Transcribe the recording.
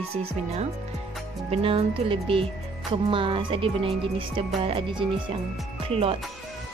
Jenis benang. Benang tu lebih kemas, ada benang yang jenis tebal, ada jenis yang cloth.